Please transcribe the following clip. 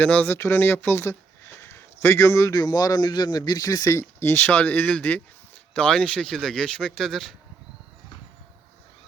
Cenaze töreni yapıldı ve gömüldüğü mağaranın üzerine bir kilise inşa edildiği de aynı şekilde geçmektedir.